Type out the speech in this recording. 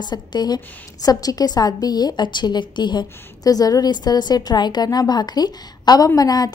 सकते हैं, सब्जी के साथ भी ये अच्छी लगती है। तो ज़रूर इस तरह से ट्राई करना भाखरी। अब हम बनाते